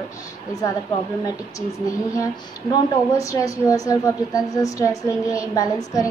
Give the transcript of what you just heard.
ज़्यादा प्रॉब्लमेटिक चीज़ नहीं है। Don't over stress yourself. आप जितना ज़्यादा स्ट्रेस लेंगे, इम्बैलेंस करेंगे।